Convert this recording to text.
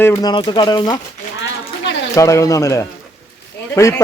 ഇവിടുന്നാണോ ഒക്കെ കടകളിൽ നിന്നാ? കടകളിൽ നിന്നാണല്ലേ? അപ്പൊ ഈ